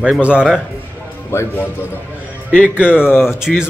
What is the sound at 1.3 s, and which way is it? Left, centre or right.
Speech, left.